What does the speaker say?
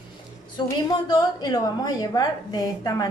Subimos dos y lo vamos a llevar de esta manera.